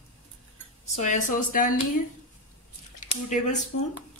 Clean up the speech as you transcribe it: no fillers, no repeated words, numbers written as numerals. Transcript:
Soya sauce डालनी है 2 tablespoon.